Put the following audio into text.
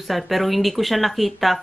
Pero hindi ko siya nakita.